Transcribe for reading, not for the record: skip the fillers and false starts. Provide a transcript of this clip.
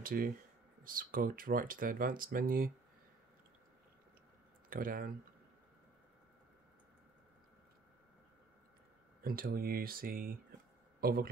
Do is go right to the advanced menu, go down until you see overclock.